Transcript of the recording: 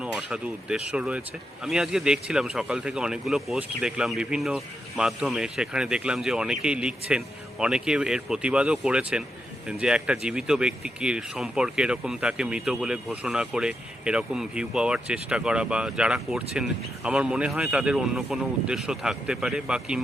অসাধু উদ্দেশ্য রয়েছে। আমি আজকে দেখছিলাম সকাল থেকে অনেকগুলো পোস্ট দেখলাম বিভিন্ন মাধ্যমে, সেখানে দেখলাম যে অনেকেই লিখছেন, অনেকে এর প্রতিবাদও করেছেন যে একটা জীবিত ব্যক্তিকে সম্পর্কে এরকম তাকে মৃত বলে ঘোষণা করে এরকম ভিউ পাওয়ার চেষ্টা করা বা যারা করছেন, আমার মনে হয় তাদের অন্য কোনো উদ্দেশ্য থাকতে পারে বা কিংবা।